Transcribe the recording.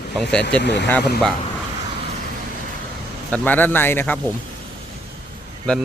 275,000 บาท ถัดมาด้านในนะครับผม ด้าน